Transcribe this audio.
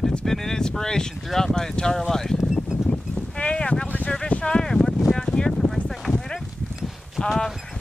It's been an inspiration throughout my entire life. Hey, I'm Elda Derbyshire. I'm working down here for my second winter.